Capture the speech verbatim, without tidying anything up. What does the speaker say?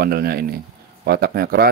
Bandelnya ini. Wataknya keras.